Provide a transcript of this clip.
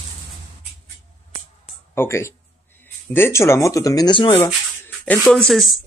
Ok. De hecho, la moto también es nueva. Entonces,